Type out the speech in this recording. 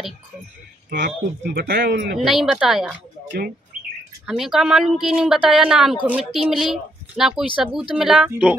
तो आपको बताया उन्होंने? नहीं बताया। क्यों? हमें क्या मालूम कि नहीं बताया, ना हमको मिट्टी मिली ना कोई सबूत मिला। तो।